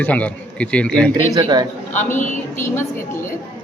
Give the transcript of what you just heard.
सांगा किती एंट्री? एंट्रीचं काय? आम्ही टीमच घेतली आहे.